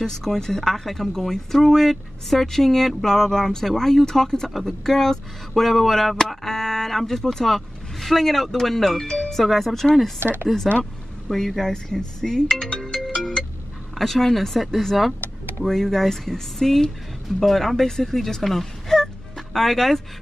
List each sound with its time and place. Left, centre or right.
0.0 s speech: centre
5.5 s speech: centre
10.2 s speech: right
10.8 s speech: centre
11.7 s speech: centre